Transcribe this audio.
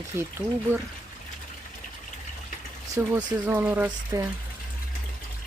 Який тубер цього сезону росте.